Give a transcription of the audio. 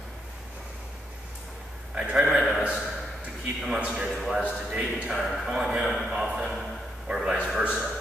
I tried my best to keep him on schedule as to date and time, calling him often or vice versa.